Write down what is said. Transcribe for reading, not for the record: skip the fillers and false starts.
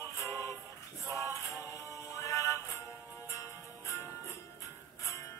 Novo, só por amor.